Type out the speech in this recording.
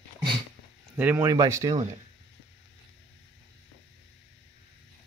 They didn't want anybody stealing it.